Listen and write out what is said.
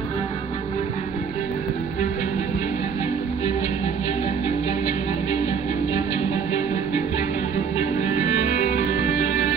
(no speech)